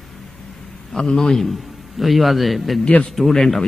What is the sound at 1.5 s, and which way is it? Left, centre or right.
A man's voice, centre.